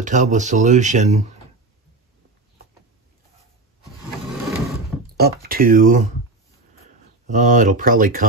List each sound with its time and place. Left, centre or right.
0.0 s speech: right
5.1 s speech: right
7.2 s speech: right